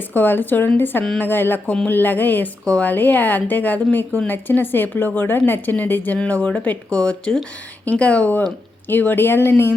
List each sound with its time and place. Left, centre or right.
0.1 s a woman's voice: left